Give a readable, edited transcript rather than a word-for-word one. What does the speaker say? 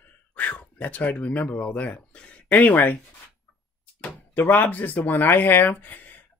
Whew, that's hard to remember all that. Anyway, the Robs is the one I have.